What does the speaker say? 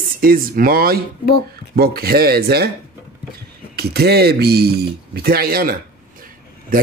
Is my book. Book. هذا كتابي بتاعي أنا. ده.